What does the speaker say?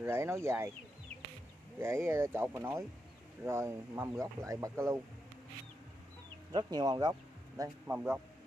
Rễ nối dài, rễ chột mà nối, rồi mầm gốc lại bật lu, rất nhiều mầm gốc. Đây mầm gốc.